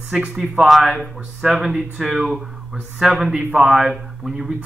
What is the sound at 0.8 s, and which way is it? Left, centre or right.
Speech, right.